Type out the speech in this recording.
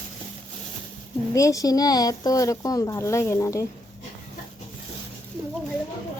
বেশি না, এত এরকম ভাল লাগে না রে।